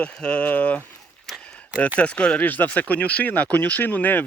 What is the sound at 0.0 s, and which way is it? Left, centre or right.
Speech, left.